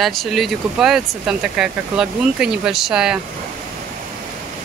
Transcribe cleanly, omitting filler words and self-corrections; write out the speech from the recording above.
Дальше люди купаются, там такая как лагунка небольшая.